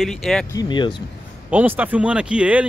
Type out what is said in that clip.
Ele é aqui mesmo. Vamos estar filmando aqui ele.